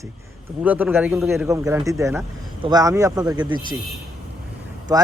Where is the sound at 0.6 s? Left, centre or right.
Centre.